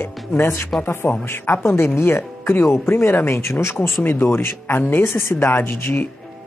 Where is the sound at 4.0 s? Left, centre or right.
Left.